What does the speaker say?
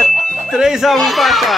3-1 pra cá.